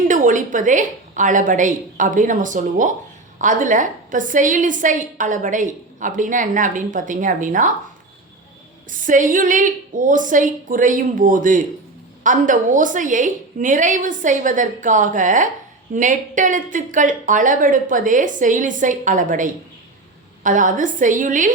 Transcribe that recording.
ஒலிப்பதே அளபடை அப்படின்னு நம்ம சொல்லுவோம். அதில் இப்போ செய்யுளிசை அளபடை அப்படின்னா என்ன அப்படின்னு பார்த்தீங்க அப்படின்னா, செய்யுளில் ஓசை குறையும் போது அந்த ஓசையை நிறைவு செய்வதற்காக நெட்டெழுத்துக்கள் அளவெடுப்பதே செய்யுளிசை அளபடை. அதாவது செய்யுளில்